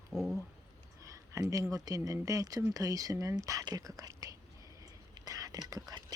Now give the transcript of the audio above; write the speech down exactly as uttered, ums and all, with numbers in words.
오, 안 된 것도 있는데 좀 더 있으면 다 될 것 같아. 다 될 것 같아.